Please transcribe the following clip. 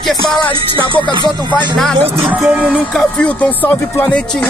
Porque fala na boca dos outros não vale nada. Monstro como nunca viu, Dom Salve Planet.